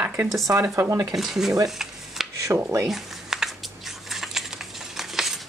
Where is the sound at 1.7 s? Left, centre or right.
Centre.